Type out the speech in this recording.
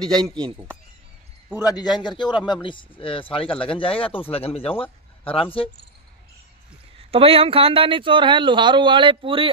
Design की इनको पूरा डिजाइन करके, और अब मैं अपनी साड़ी का लगन जाएगा तो उस लगन में जाऊंगा आराम से। तो भाई हम खानदानी चोर हैं लुहारू वाले, पूरी।